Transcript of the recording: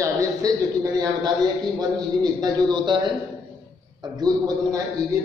आवेश से, जो कि मैंने यहाँ बता दिया कि 1 ईवी में इतना जूल होता है। अब जूल को बदलना है ईवी।